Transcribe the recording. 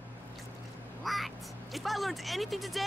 What? If I learned anything today,